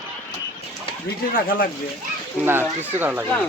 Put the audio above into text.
ভিটে রাখা লাগবে। না, কিছু করা লাগবে না।